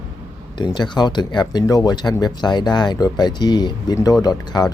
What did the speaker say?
ถึงจะเข้าถึงแอป Windows เวอร์ชันเว็บไซต์ได้ โดยไปที่ windows.cloud.